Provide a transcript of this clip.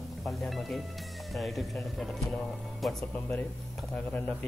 පල්ලෙහා මගේ YouTube channel එකට තියෙනවා WhatsApp නම්බරේ, කතා කරන්න. අපි.